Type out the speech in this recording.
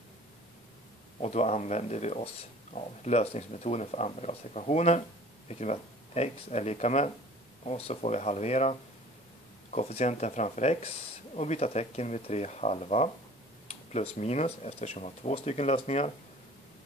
Och då använder vi oss av lösningsmetoden för andragradsekvationer, vilket är att x är lika med, och så får vi halvera koefficienten framför x och byta tecken vid 3 halva plus minus eftersom vi har två stycken lösningar.